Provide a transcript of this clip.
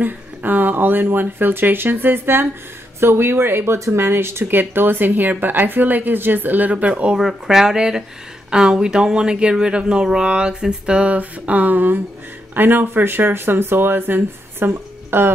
All-in-one filtration system. So we were able to manage to get those in here, but I feel like it's just a little bit overcrowded. We don't want to get rid of no rocks and stuff. I know for sure some soas and some